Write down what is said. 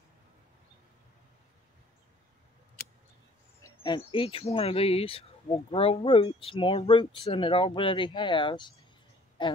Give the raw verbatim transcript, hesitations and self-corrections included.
And each one of these will grow roots, more roots than it already has. And